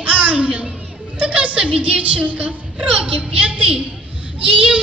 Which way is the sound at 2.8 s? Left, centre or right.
Right.